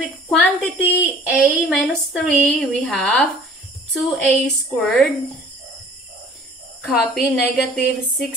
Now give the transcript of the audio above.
Quantity a minus 3, we have 2a squared, copy negative 6.